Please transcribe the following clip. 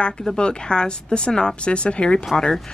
Back of the book has the synopsis of Harry Potter.